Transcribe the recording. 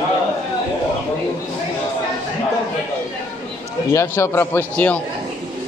Я все пропустил.